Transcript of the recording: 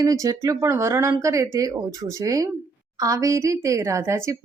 એનું જેટલું પણ વર્ણન કરે તે ઓછું છે. આવી રીતે રાધાજી.